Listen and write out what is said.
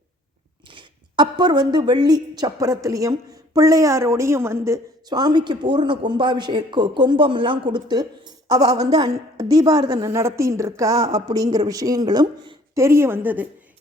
அப்பர் வந்து வெள்ளி சப்பரத்துலேயும் பிள்ளையாரோடையும் வந்து சுவாமிக்கு பூர்ண கும்பாபிஷேக கும்பம்லாம் கொடுத்து அவள் வந்து தீபாரதனை நடத்தின்னு இருக்கா அப்படிங்கிற விஷயங்களும் தெரிய வந்தது.